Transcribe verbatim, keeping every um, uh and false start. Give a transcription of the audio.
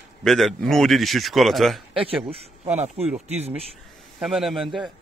Beyler Nudi dişi çikolata. Evet. Eke kuş, kanat kuyruk dizmiş. Hemen hemen de.